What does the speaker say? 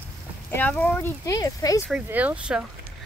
And I've already did a face reveal, so.